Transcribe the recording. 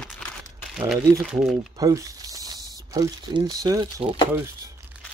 These are called post inserts or post.